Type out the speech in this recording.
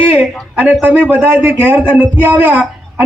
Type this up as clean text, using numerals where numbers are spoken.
અને તમે બધા જે ઘેર નથી આવ્યા.